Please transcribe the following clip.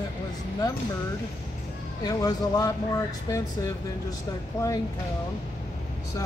It was numbered. It was a lot more expensive than just a plain cone. So.